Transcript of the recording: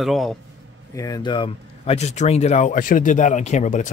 At all. And I just drained it out. I should have did that on camera, but it's